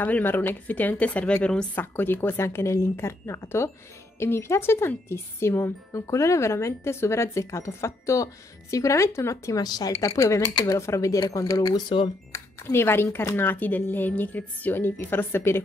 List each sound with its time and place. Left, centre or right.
0.0 s a woman's voice: left
1.8 s speech: left
12.3 s speech: left